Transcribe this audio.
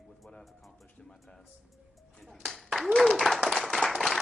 With what I've accomplished in my past and future.